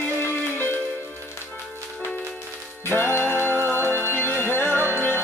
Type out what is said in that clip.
How can you help me?